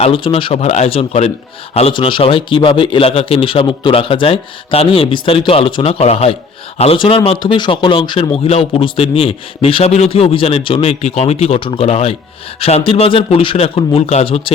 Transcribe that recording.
আলোচনা সভার আয়োজন করেন। আলোচনা সভায় কিভাবে এলাকাকে নেশামুক্ত রাখা যায় তা নিয়ে বিস্তারিত আলোচনা করা হয়। আলোচনার মাধ্যমে সকল অংশের মহিলা ও পুরুষদের নিয়ে নেশাবিরোধী অভিযানের জন্য একটি কমিটি গঠন করা হয়। শান্তিরবাজার পুলিশের এখন মূল কাজ হচ্ছে।